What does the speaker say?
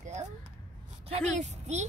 Can you see?